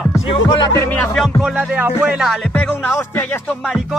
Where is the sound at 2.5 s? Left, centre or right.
Left.